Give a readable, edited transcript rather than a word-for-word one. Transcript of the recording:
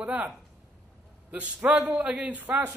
Would add, the struggle against fascism.